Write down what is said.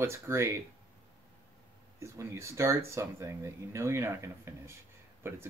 What's great is when you start something that you know you're not going to finish, but it's a